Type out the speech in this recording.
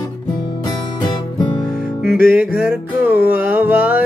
बेघरको आवाज।